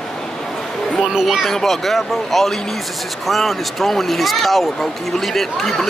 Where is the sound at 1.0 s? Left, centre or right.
Centre.